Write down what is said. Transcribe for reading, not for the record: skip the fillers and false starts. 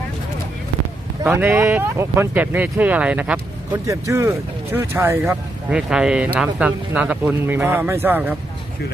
ตอนนี้คนเจ็บนี่ชื่ออะไรนะครับ คนเจ็บชื่อชัยครับ นี่ชัยนามสกุลมีไหมครับ ไม่ทราบครับ